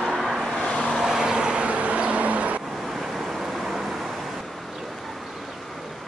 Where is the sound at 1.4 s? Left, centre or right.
Right.